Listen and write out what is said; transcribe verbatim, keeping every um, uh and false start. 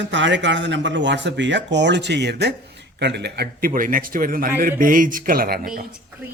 താഴെ കാണുന്ന നമ്പറിൽ വാട്സപ്പ് ചെയ്യുക, കോൾ ചെയ്യരുത്. കണ്ടില്ലേ, അടിപൊളി. നെക്സ്റ്റ് വരുന്നത് നല്ലൊരു ബേജ് കളറാണ് കേട്ടോ. ബേജ്.